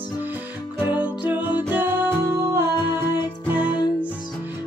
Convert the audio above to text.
Crawl through the white fence.